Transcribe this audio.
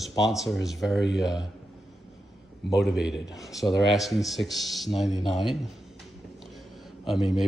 Sponsor is very motivated. So they're asking $699. I mean, maybe.